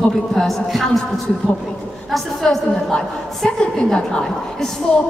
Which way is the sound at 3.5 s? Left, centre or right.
Centre.